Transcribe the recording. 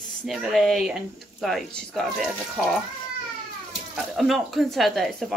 Snivelly and like she's got a bit of a cough. I'm not concerned that it's a